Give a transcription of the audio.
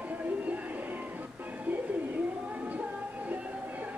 You got it. This is one tough little.